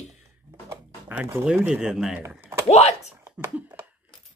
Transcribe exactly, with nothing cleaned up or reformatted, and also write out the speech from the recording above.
I glued it in there. What?